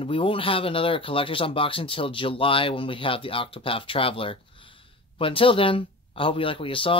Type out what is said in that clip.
We won't have another collector's unboxing until July when we have the Octopath Traveler. But until then, I hope you like what you saw.